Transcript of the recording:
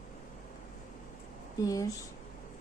1.